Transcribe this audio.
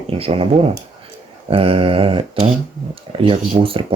іншого набору. Та як бустер.